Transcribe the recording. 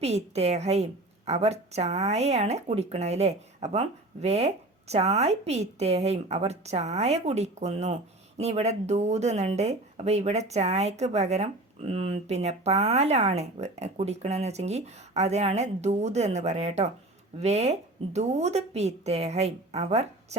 പീത്തേ high, അവർ ചായയാണ് കുടിക്കണത് അല്ലേ? അപ്പം വേ ചായ് പീത്തേ ഹൈ, അവർ ചായ കുടിക്കുന്നു. ഇനി ഇവിടെ ദൂത് എന്നുണ്ട്. അപ്പോൾ ഇവിടെ ചായക്ക് പകരം പിന്നെ പാലാണ് കുടിക്കണമെന്ന് വെച്ചെങ്കിൽ അതാണ് ദൂത് എന്ന് പറയാം കേട്ടോ. വേ ദൂത് പീത്തേ ഹൈ, അവർ.